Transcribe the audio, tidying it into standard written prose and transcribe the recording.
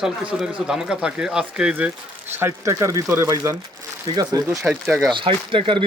কিছু না কিছু ধামাকা থাকে। আজকে এই যে 60 টাকার ভিতরে ভাইজান, ঠিক আছে? শুধু 60 টাকা। 60 টাকার।